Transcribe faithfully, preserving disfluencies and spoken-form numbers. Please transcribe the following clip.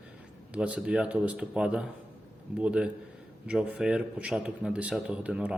двадцять дев'ятого листопада буде Job Fair, початок на десяту годину ранку.